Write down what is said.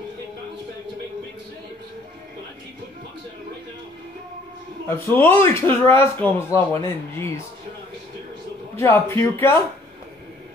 Absolutely, because Rask almost let one in. Jeez. Good job, Puka.